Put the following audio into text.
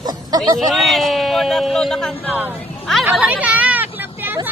Wish first before the blow the candle. Ay, wala na! Clap.